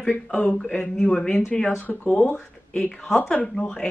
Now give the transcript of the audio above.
Heb ik ook een nieuwe winterjas gekocht. Ik had er nog